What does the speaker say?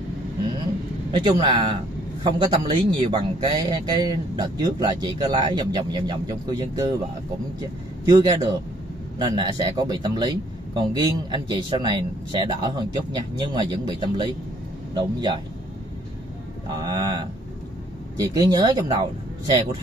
Ừ. Nói chung là không có tâm lý nhiều bằng cái đợt trước là chỉ có lái vòng vòng vòng vòng trong khu dân cư và cũng chưa ra đường, nên là sẽ có bị tâm lý. Còn riêng anh chị sau này sẽ đỡ hơn chút nha, nhưng mà vẫn bị tâm lý. Đúng rồi. Đó. Chị cứ nhớ trong đầu xe của.